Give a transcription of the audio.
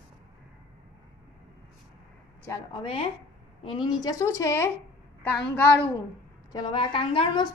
ચાલો, હવે એની નીચે શું છે? કાંગારૂ. ચલો, હવે આ કાંગારૂનો.